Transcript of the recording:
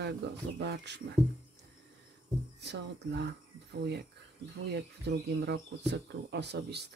Zobaczmy, co dla dwójek. Dwójek w drugim roku cyklu osobistego.